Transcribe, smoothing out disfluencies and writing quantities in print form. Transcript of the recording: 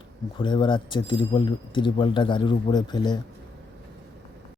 ঘুরে বেড়াচ্ছে ত্রিপলটা গাড়ির উপরে ফেলে।